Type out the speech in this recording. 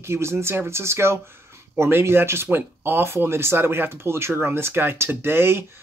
He was in San Francisco. Or maybe that just went awful and they decided we have to pull the trigger on this guy today.